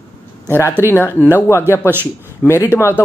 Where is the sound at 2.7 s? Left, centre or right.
Left.